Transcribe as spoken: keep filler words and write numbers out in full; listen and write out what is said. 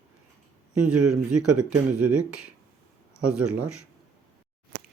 İncirlerimizi yıkadık, temizledik. Hazırlar.